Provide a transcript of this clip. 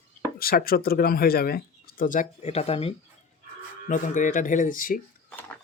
60-70 গ্রাম হয়ে যাবে। তো যাক, এটাতে আমি নতুন করে এটা ঢেলে দিচ্ছি।